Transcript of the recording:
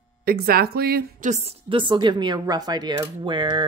Exactly. Just this will give me a rough idea of where.